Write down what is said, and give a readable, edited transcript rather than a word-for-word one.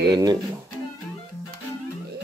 Isn't it?